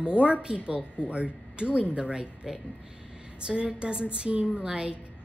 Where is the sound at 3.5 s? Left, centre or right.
Right.